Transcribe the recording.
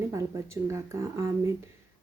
బలపరచును గాక. ఆమేన్.